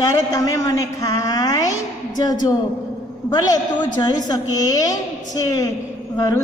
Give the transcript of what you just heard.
ત્યારે તમે મને ખાઈ જજો. ભલે, તું જઈ શકે છે. વરુ.